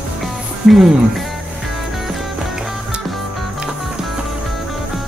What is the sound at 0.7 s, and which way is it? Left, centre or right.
Speech, centre.